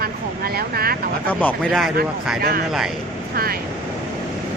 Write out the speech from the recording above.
ของมาแล้วนะ แต่ว่า แล้วก็บอกไม่ได้ด้วยว่าขายได้เมื่อไหร่ ใช่